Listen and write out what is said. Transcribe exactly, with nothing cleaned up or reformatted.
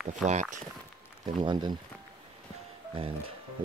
The flat in London, and